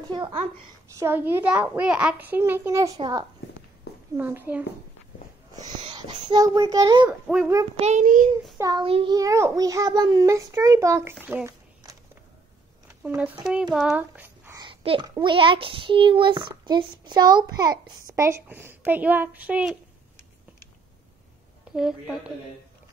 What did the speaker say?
To show you that we're actually making a shop. Mom's here. So we're painting selling here. We have a mystery box here. A mystery box that we actually was this so special, but you actually.